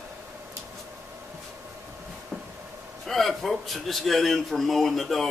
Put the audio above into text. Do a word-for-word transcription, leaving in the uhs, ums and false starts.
All right, folks, I just got in from mowing the dog.